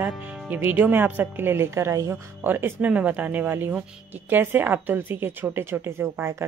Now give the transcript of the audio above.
ये वीडियो मैं आप सबके लिए लेकर आई हूँ और इसमें मैं बताने वाली हूँ कि कैसे आप तुलसी के छोटे छोटे से उपाय कर।